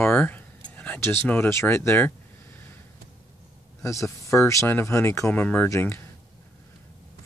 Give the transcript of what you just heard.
And I just noticed right there, that's the first sign of honeycomb emerging.